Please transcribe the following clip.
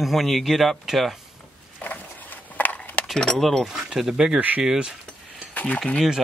When you get up to the bigger shoes, you can use